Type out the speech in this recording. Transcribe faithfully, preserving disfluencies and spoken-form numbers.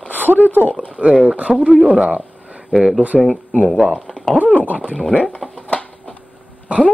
それと、えー、被るような、えー、路線網があるのかっていうのをね、可能。